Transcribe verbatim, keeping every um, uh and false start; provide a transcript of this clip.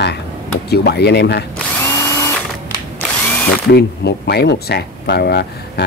Một triệu bảy anh em ha. Một pin, một máy, một sạc và à,